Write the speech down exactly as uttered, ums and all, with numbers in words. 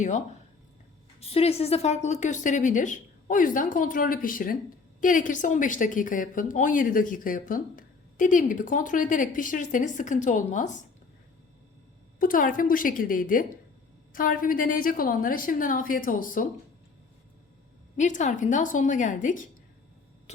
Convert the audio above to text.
Süre sizde farklılık gösterebilir. O yüzden kontrollü pişirin. Gerekirse on beş dakika yapın, on yedi dakika yapın. Dediğim gibi kontrol ederek pişirirseniz sıkıntı olmaz. Bu tarifim bu şekildeydi. Tarifimi deneyecek olanlara şimdiden afiyet olsun. Bir tarifin daha sonuna geldik.